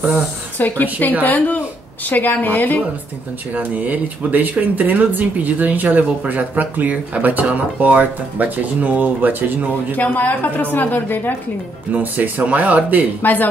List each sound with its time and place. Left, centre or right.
0.1 s a woman's voice: left
3.5 s speech: right
9.9 s a woman's voice: left
11.9 s speech: right
13.2 s a woman's voice: left